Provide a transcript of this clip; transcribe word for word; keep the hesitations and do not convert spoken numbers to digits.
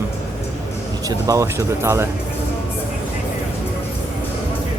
Widzicie, dbałość o detale.